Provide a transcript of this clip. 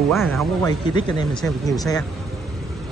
Quá là không có quay chi tiết cho anh em mình xem được nhiều xe.